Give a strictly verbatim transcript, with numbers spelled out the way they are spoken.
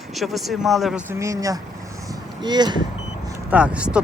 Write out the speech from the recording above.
Щоб ви всі мали розуміння. І так, сто.